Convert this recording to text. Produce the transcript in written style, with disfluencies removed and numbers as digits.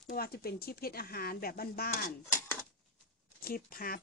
บ่ว่าจะเป็นคลิปเฮ็ดอาหารแบบบ้านๆ คลิปหา